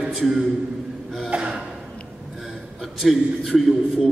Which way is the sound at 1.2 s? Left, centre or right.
Centre.